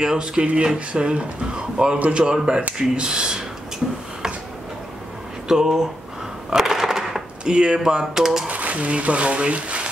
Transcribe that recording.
उसके लिए एक सेल और कुछ और बैटरीज। तो ये बात तो यहीं पर हो गई।